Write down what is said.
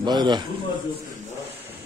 Байра.